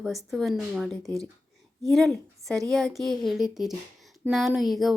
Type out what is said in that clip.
ವಸ್ತುವನ್ನು ಮಾಡಿದ್ದೀರಿ. ಇರಲಿ, ಸರಿಯಾಗಿಯೇ ಹೇಳಿದ್ದೀರಿ. ನಾನು ಈಗ.